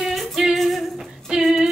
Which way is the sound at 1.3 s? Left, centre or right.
Centre.